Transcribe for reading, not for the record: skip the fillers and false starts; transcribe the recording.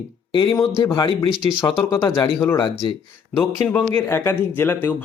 এরই মধ্যে ভারী বৃষ্টির সতর্কতা জারি হলো রাজ্যে। দক্ষিণবঙ্গের একাধিক জেলাতেও।